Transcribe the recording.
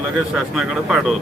लगेच शासनाकडे पाठवतो.